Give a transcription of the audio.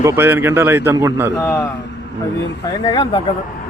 ఇంకో 15 క్వింటాలు అయిద్ది అనుకుంటున్నారు. 15 పైన కానీ తగ్గదు.